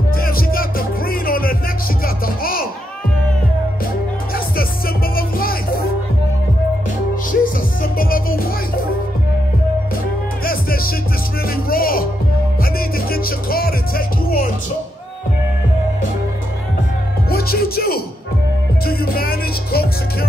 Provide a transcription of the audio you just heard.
Damn, she got the green on her neck. She got the arm. That's the symbol of life. She's a symbol of a wife. That's that shit that's really raw. I need to get your card and take you on tour. What you do? Do you manage, cook, security?